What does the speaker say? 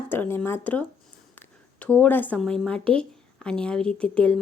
માત્ર ને માત્ર થોડા સમય માટે આને આવી રીતે તેલમાં.